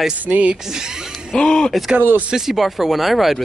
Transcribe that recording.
Nice sneaks. Oh, it's got a little sissy bar for when I ride with.